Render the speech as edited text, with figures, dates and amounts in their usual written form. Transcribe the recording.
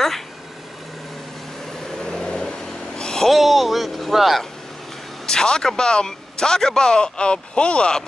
Holy crap. Talk about a pull-up.